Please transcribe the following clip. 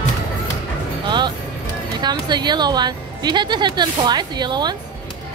Oh, here comes the yellow one. Do you have to hit them twice, the yellow ones?